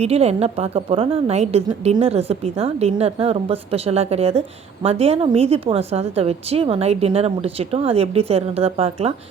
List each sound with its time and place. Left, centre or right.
0.0 s a woman's voice: right